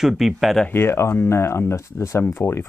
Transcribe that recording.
Should be better here on the 740.